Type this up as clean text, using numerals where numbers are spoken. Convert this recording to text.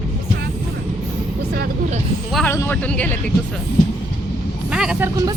कुसळात गुरं वाळून वटून गेले ते कुसळ. महागा सरकून बस.